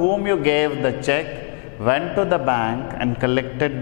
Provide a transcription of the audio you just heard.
Whom you gave the check went to the bank and collected.